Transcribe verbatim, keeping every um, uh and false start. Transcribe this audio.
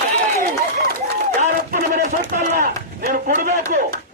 ಯಾರಪ್ಪನ ಮನೆ ಸೊತ್ತಲ್ಲ, ನೀನು ಕೊಡಬೇಕು.